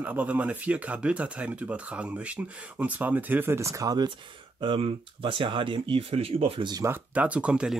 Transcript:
Aber wenn wir eine 4K-Bilddatei mit übertragen möchten, und zwar mit Hilfe des Kabels, was ja HDMI völlig überflüssig macht, dazu kommt der